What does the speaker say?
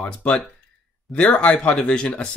But their iPod division